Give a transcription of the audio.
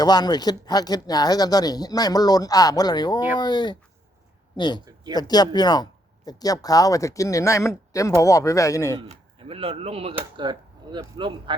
ว่านไว้คิดผักคิดหญ้าให้กันตอนนี้ไม่มันหล่นอ้าหมดแล้วนี่โอ้ย นี่กระเจี๊ยบพี่น้องกระเจี๊ยบขาวไว้จะกินนี่ในมันเต็มพอวอไปแวะอยู่นี่ ให้มันลดลงมันก็เกิดมันก็ลมพัด